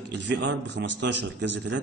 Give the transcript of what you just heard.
ال VR ب 15 جذر 3.